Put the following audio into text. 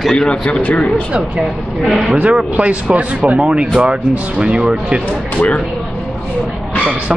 Well, you don't have cafeterias. No cafeteria. Was there a place called Spumoni Gardens when you were a kid? Where? Some